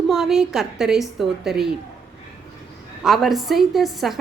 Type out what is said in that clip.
ஆத்துமாவே கர்த்தரை ஸ்தோத்தரி. அவர் செய்த சகல.